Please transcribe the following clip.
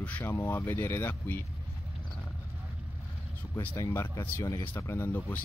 Riusciamo a vedere da qui su questa imbarcazione che sta prendendo posizione.